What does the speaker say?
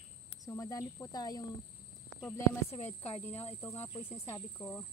So madami po tayong problema sa Red Cardinal. Ito nga po yung sinasabi ko.